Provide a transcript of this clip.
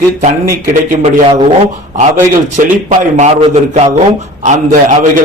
தண்ணி கிடைக்கும்படியாகவும் அவைகள் செழிப்பாய் மாறுவதற்காகவும் அந்த அவைகள்.